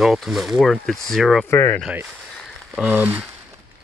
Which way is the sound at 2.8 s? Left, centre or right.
Right.